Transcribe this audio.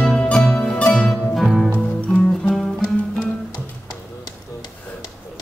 (no speech)